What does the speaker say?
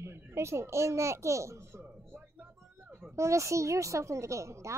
person in that game. You want to see yourself in the game.